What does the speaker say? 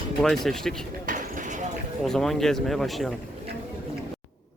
Burayı seçtik. O zaman gezmeye başlayalım.